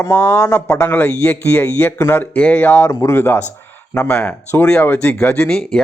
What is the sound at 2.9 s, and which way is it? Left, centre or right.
Speech, left.